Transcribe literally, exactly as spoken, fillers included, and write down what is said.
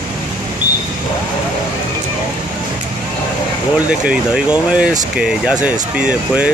Gol de Kevin David Gómez, que ya se despide pues.